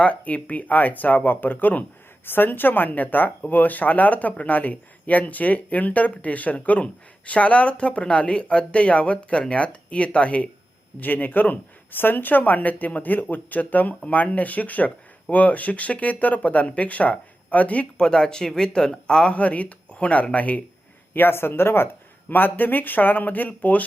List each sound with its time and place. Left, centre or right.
0.0 s a man's voice: left
11.0 s speech: left
17.9 s a man's voice: centre
21.1 s speech: left
22.3 s speech: left